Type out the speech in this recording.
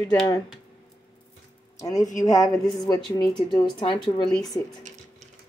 You're done. And if you haven't, this is what you need to do. It's time to release it.